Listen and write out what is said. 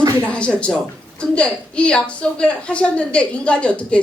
하셨죠. 근데 이 약속을 하셨는데 인간이 어떻게